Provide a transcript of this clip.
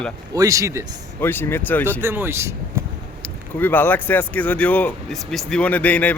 ওইশি দেশ। ওইশি মেচ্চা ওইশি। তোতে মইশি। খুবই ভালো লাগছে আজকে, যদিও স্পিচ জীবনে দেই নাই।